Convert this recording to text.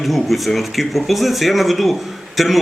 Відгукується на такі пропозиції. Я наведу.